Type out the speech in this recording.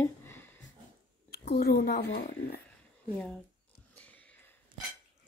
Corona Warner. Ja.